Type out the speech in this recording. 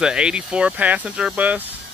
The 84 passenger bus.